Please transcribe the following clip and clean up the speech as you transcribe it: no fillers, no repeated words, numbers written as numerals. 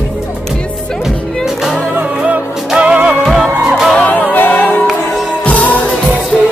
He's so cute.